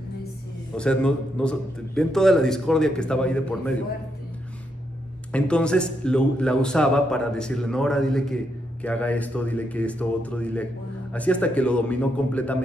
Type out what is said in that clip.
O sea, ven toda la discordia que estaba ahí de por medio. Entonces la usaba para decirle, no, ahora dile que haga esto, dile que esto otro, dile. Así hasta que lo dominó completamente.